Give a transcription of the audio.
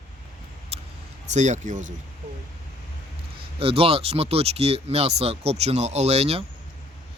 Це як його звуть? Два шматочки м'яса копченого оленя.